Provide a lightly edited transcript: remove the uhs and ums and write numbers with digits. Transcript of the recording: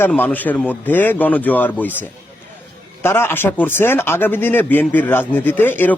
মানুষের মধ্যে গণজোয়ার বইছে। তারা আশা করছেন আগামী দিনে বিএনপির রাজনীতিতে এরকম।